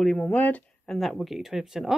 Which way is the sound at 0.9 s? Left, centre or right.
Centre.